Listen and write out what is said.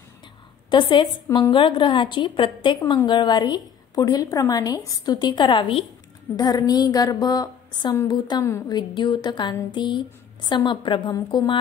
तसेच मंगळ ग्रहाची प्रत्येक मंगळवारी पुढील प्रमाणे स्तुती करावी. धरणी गर्भ संभूतम विद्युत कांती समप्रभम.